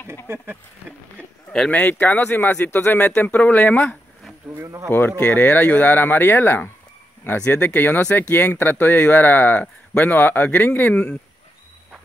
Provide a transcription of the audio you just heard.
El mexicano si masito se mete en problemas por querer ayudar a Mariela. Así es de que yo no sé quién trató de ayudar a... Bueno, a Green Green.